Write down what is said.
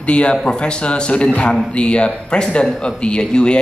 The Professor Sử Đình Thành, the President of the UEA.